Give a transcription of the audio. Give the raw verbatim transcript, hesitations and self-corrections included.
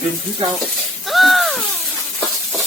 คือเก่า